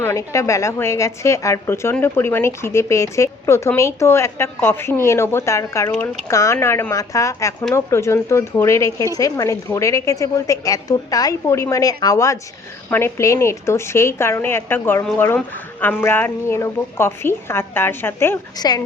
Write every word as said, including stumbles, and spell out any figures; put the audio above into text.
অনেকটা বেলা হয়ে গেছে আর প্রচণ্ড পরিমাণে খিদে পেয়েছে। প্রথমেই তো একটা কফি নিয়ে নেবো, তার কারণ কান আর মাথা এখনও পর্যন্ত ধরে রেখেছে, মানে ধরে রেখেছে বলতে এতটাই পরিমাণে আওয়াজ মানে প্লেনের, তো সেই কারণে একটা গরম গরম আমরা নিয়ে নেবো কফি আর তার সাথে স্যান্ডউইচ।